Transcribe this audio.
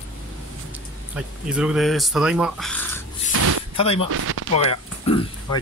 はい、伊豆六です。ただいま。ただいま、我が家。はい。